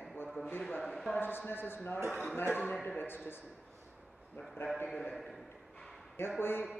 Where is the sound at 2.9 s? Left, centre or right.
Left.